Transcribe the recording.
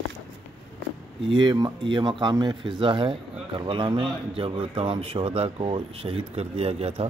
ये मकाम फ़िज़ा है करबला में, जब तमाम शुहदा को शहीद कर दिया गया था।